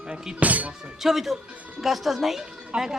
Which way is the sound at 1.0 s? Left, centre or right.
Centre.